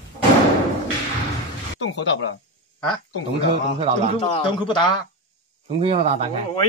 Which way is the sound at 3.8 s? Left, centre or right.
Right.